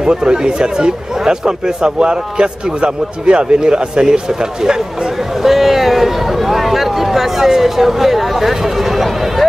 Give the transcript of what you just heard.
Votre initiative, est-ce qu'on peut savoir qu'est-ce qui vous a motivé à venir assainir ce quartier? Mardi passé, j'ai oublié la date.